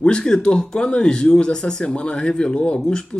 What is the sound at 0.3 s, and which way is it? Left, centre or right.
Speech, centre.